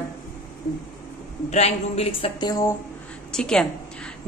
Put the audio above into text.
Drawing room भी लिख सकते हो, ठीक है।